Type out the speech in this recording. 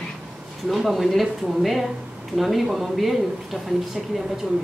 Tunaomba muendelee kutuombea. Tunaamini kwa maombi yenu tutafanikisha kile ambacho.